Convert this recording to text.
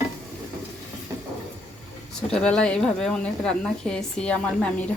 ছোটোবেলায় এভাবে অনেক রান্না খেয়েছি আমার মামির।